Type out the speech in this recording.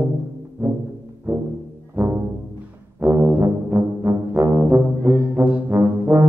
(no speech)